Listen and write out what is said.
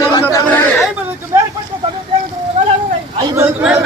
50க்கும் மேற்பட்ட தமிழ் தேவேந்திர வேளாளரை.